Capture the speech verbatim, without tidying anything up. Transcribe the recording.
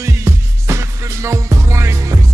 Sipping on drink.